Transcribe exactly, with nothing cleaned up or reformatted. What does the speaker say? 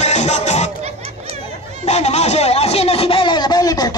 Nada más, así no se baila el baile del.